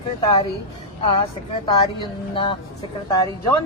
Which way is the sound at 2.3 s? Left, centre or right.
Centre.